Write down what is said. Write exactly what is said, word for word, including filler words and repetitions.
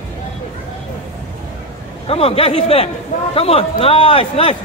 Come on, get his back. Come on. Nice, nice.